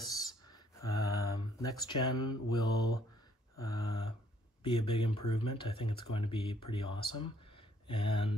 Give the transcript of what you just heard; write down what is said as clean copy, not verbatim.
This NextGen will be a big improvement. I think it's going to be pretty awesome. And